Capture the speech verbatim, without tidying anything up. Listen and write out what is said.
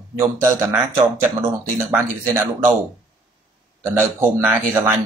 ញោមទៅតាណាចងចិត្តមនុស្សក្នុងទីនឹងបានជាពិសេសអ្នកលក់ដូរទៅនៅភូមិណាគេស្រឡាញ់។